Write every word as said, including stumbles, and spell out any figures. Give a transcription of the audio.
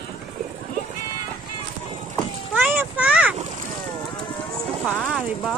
Why far? Phá thì bó.